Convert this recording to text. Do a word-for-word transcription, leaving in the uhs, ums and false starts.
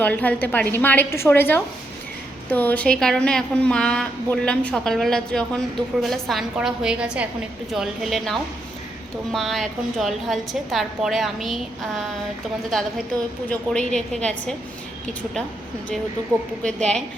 জল ঢালতে পারিনি। মা আর একটু সরে যাও। তো সেই কারণে এখন মা বললাম সকালবেলা যখন দুপুরবেলা স্নান করা হয়ে গেছে, এখন একটু জল ঢেলে নাও। তো মা এখন জল ঢালছে। তারপরে আমি, তোমাদের দাদাভাই তো পুজো করেই রেখে গেছে কিছুটা, যেহেতু গপুকে দেয়।